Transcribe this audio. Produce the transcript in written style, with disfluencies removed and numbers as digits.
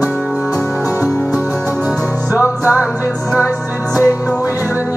Sometimes it's nice to take the wheel in